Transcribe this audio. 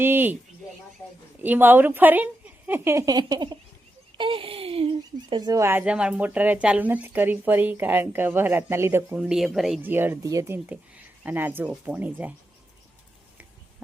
એમ અવરું ફરીને. તો જો આજે અમારે મોટર ચાલુ નથી કરવી પડી, કારણ કે વહરાતના લીધે કુંડીએ ભરાઈ ગઈ, અડધી હતી ને તે. અને આ જો પોણી જાય.